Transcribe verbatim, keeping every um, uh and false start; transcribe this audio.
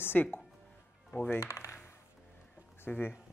Seco. Vou ver aí. Você vê.